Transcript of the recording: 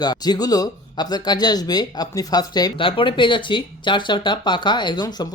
যেগুলো আপনার কাজে আসবে আপনি ফার্স্ট টাইম। তারপরে পেয়ে যাচ্ছি চারটা পাখা একদম সম্পূর্ণ।